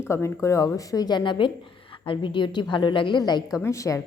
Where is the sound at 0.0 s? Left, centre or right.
Centre.